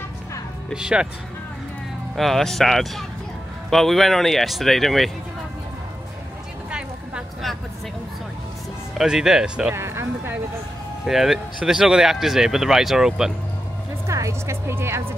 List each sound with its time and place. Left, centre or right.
0.7 s speech: centre
2.1 s speech: centre
8.9 s speech: centre
9.8 s music: right
11.1 s speech: centre
14.0 s a woman's voice: right